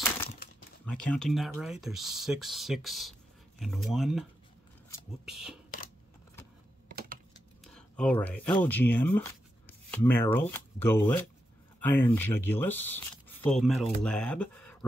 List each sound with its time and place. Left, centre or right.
0.8 s speech: centre
6.9 s typing: right
7.6 s speech: centre